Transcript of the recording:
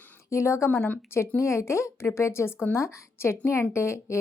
ఈలోగా మనం చట్నీ అయితే ప్రిపేర్ చేసుకుందాం. చట్నీ అంటే